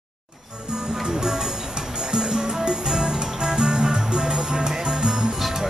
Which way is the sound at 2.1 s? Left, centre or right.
Right.